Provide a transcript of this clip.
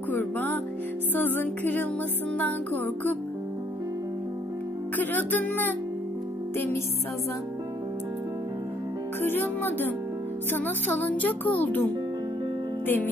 Kurbağa sazın kırılmasından korkup "Kırıldın mı?" demiş saza. "Kırılmadım, sana salıncak oldum" demiş.